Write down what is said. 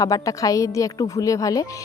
খাবারটা খাইয়ে দিয়ে একটু ভুলে ভালে।